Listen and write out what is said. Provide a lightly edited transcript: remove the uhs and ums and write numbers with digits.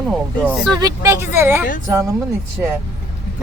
Oldum. Su bitmek üzere. Canımın içi.